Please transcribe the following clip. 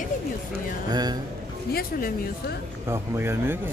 Ne demiyorsun ya? He. Niye söylemiyorsun? Aklıma gelmiyor ki.